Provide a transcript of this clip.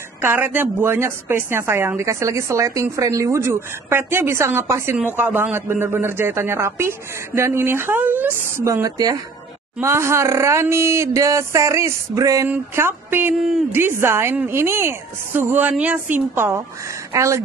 Karetnya banyak space-nya sayang. Dikasih lagi sleting friendly wuju. Petnya bisa ngepasin muka banget, bener-bener jahitannya rapih. Dan ini halus banget ya. Maharani The Series brand Kapin Design. Ini suguhannya simple, elegan.